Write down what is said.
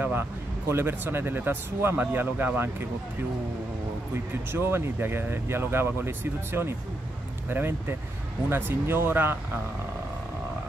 Con le persone dell'età sua, ma dialogava anche con i più giovani, dialogava con le istituzioni. Veramente una signora.